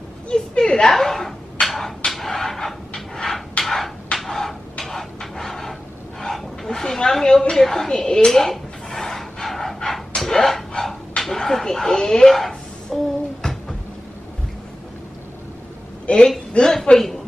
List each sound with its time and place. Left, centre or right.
0.3 s a woman's voice: centre
0.9 s a sound: centre
6.2 s dog: centre
7.5 s a sound: centre
10.8 s dog: centre
16.1 s a woman's voice: left
16.5 s a woman's voice: centre